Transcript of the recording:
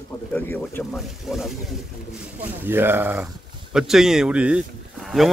여기 5천만 원 원하고. 이야, 어쩡이 우리 영화.